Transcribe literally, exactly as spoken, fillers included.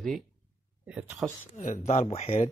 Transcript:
هذه تخص دار بوحيرد.